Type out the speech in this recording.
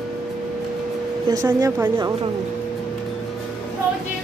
Biasanya banyak orang.